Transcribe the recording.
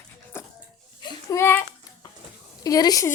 Ve görüşürüz.